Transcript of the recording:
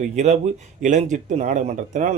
இரவு இளஞ்சிட்டு நாடக மன்றத்தினால்.